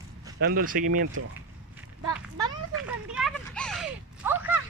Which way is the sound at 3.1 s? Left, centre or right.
Centre.